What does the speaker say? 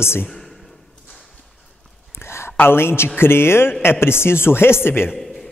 Além de crer, é preciso receber.